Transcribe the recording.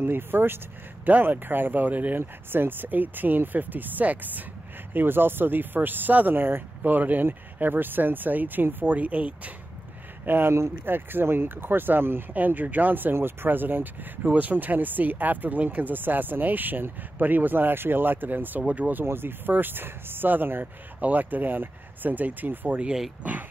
The first Democrat voted in since 1856. He was also the first Southerner voted in ever since 1848. And I mean, of course, Andrew Johnson was president, who was from Tennessee after Lincoln's assassination, but he was not actually elected in. So Woodrow Wilson was the first Southerner elected in since 1848.